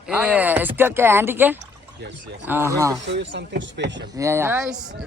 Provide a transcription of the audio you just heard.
इसका क्या antique है? Yes. I'm going to show you something special. Yeah. Guys.